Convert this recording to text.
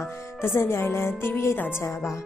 သဇင်မြိုင်လမ်းသီရိရိပ်သာခြံပါ။